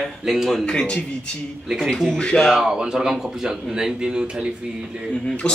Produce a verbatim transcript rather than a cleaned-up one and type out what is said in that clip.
Le ngqondo. Le Creativity, go creativity. pusha. Yeah, wa ntshwara ka mokgwa pushang. nineteen o tlhalefile. Mhm. O.